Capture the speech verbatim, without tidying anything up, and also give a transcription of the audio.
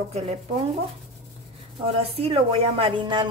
Lo que le pongo. Ahora sí lo voy a marinar.